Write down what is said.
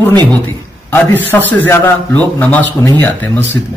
नहीं होती, आधी सबसे ज्यादा लोग नमाज को नहीं आते मस्जिद में।